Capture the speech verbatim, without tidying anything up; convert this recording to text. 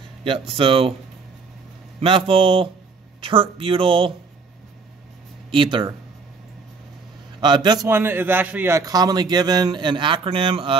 Yep, so methyl tert-butyl ether. Uh, this one is actually uh, commonly given an acronym. Uh,